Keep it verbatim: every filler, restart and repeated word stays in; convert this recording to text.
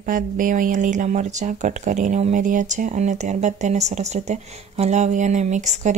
બાદ બે અહીંયા લીલા મરચાં કટ કરીને ઉમેર્યા છે અને ત્યારબાદ તેને સરસ રીતે હલાવી અને મિક્સ કરી.